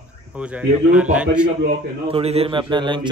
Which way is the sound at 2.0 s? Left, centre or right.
Centre.